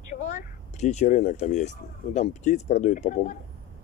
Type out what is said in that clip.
Чего? Птичий рынок там есть. Ну там птиц продают, попуг...